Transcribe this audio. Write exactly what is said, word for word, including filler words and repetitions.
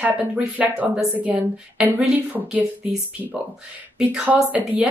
Happened, reflect on this again and really forgive these people. Because at the